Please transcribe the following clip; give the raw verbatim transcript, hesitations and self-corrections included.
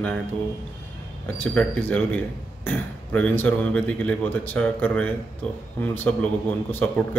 है तो अच्छी प्रैक्टिस ज़रूरी है। प्रवीण सर होम्योपैथी के लिए बहुत अच्छा कर रहे हैं, तो हम सब लोगों को उनको सपोर्ट।